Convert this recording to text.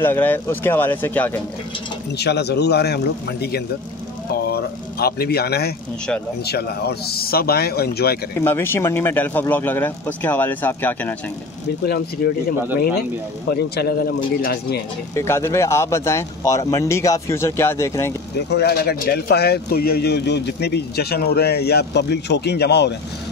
लग रहा है, उसके हवाले से क्या कहेंगे? इंशाल्लाह ज़रूर आ रहे हैं हम लोग मंडी के अंदर और आपने भी आना है इंशाल्लाह। इंशाल्लाह, और सब आएँ और एंजॉय करें। मवेशी मंडी में डेल्फा ब्लॉक लग रहा है, उसके हवाले से आप क्या कहना चाहेंगे? बिल्कुल हम सिक्योरिटी से मुतमईन हैं और इंशाअल्लाह ताला मंडी लाजमी आएंगे। कादिर भाई आप बताएं और मंडी का आप फ्यूचर क्या देख रहे हैं? देखो यार, अगर डेल्फा है तो ये जो जितने भी जश्न हो रहे हैं या पब्लिक शौकीन जमा हो रहे हैं।